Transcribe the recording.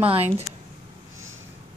Mind.